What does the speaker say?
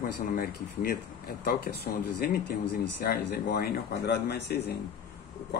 Sequência numérica infinita é tal que a soma dos n termos iniciais é igual a n ao quadrado mais 6n. O